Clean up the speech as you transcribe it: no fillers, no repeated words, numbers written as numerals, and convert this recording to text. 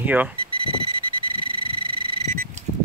Here.